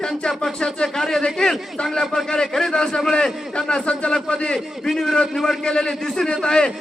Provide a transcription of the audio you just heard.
त्यांच्या पक्षाचे कार्य देखील चांगल्या प्रकारे करीत असल्यामुळे त्यांना संचालकपदी बिनविरोध निवड केलेली दिसून येत आहे.